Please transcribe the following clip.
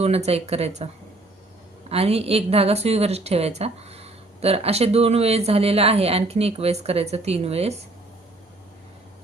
दोनाचा एक करायचा आणि एक धागा सुईवरच ठेवायचा. तर असे दोन वेळेस झालेला आहे. आणखीन एक वेळेस करायचं, तीन वेळेस.